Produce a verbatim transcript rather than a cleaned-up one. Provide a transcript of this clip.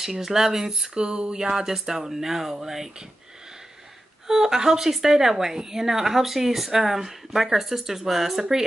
She's loving school. Y'all just don't know. Like, oh, I hope she stay that way. You know, I hope she's um like her sisters was. Sapri.